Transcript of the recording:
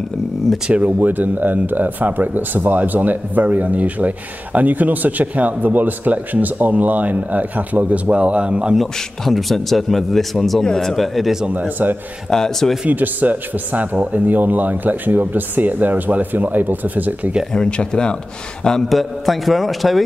Material wood and fabric that survives on it, very unusually. And you can also check out the Wallace Collection's online catalogue as well. I'm not 100% certain whether this one's on there, but it is on there. Yeah. So if you just search for saddle in the online collection, you'll be able to see it there as well if you're not able to physically get here and check it out. But thank you very much, Toby.